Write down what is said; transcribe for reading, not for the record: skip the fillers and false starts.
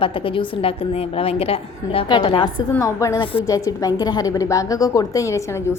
ബത്തക്ക juice ഉണ്ടാക്കുന്നത്. ഇവിടെ ഭയങ്കര എന്താ കേട്ടോ, ലാസ്റ്റത്തെ നോമ്പാണ് എന്നൊക്കെ വിചാരിച്ചിട്ട് ഭയങ്കര ഹറിബറി. ബാങ്കൊക്കെ കൊടുത്തു കഴിഞ്ഞ ശേഷമാണ് ജ്യൂസ്.